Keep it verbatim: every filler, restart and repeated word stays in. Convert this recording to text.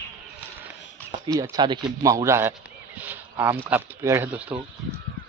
काफ़ी अच्छा देखिए महुरा है, आम का पेड़ है दोस्तों।